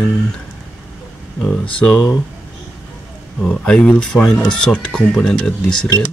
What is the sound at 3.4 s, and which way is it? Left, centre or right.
Speech, centre.